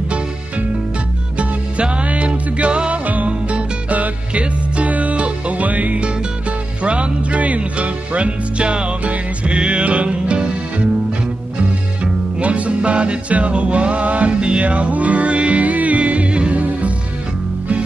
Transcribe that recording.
Time to go home, a kiss to awake from dreams of Prince Charming's hidden. Won't somebody tell her what the hour is?